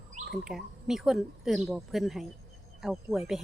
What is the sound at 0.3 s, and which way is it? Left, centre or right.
Speech, centre.